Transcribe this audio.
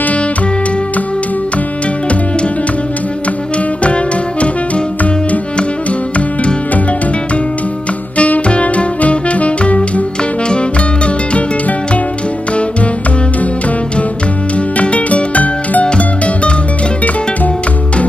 (no speech)